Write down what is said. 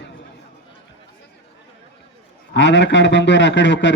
Aadhaar card ಬಂದವ್ರು ಆ ಕಡೆ ಹೋಗ್ತಾರೆ.